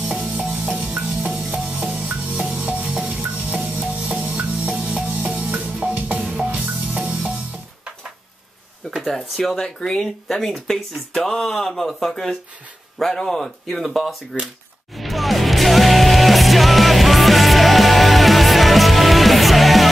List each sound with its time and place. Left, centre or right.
0.4 s music: centre
0.7 s music: right
1.3 s music: centre
3.2 s music: right
6.2 s music: right
9.0 s speech: centre
14.3 s speech: centre
15.0 s music: centre